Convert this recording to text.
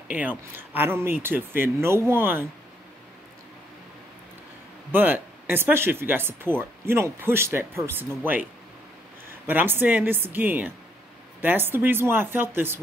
Am. I don't mean to offend no one, but especially if you got support, you don't push that person away. But I'm saying this again. That's the reason why I felt this way.